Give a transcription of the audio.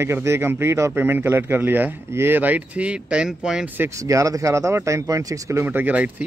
कर दिए कंप्लीट और पेमेंट कलेक्ट कर लिया है। ये राइड थी 10.6, 11 दिखा रहा था, पर 10.6 किलोमीटर की राइड थी।